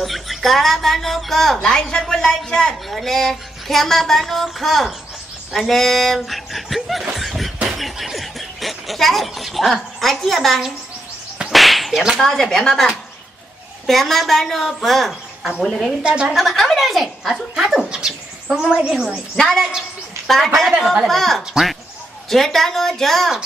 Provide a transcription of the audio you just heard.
કાળાબાનો ક. Line sir બોલ, line sir. અને ખેમાબાનો ખ. અને સાહેબ, હા. આચિયા બા હે? ભેમા બા છે, ભેમા બા. ભેમાબાનો ભ. આ બોલે એવી રીતે બાર. આમ જ આવે સાહેબ. હા, શું? હા, તો હું બેહું. ના ના. પાટાનો પ, જેટાનો જ.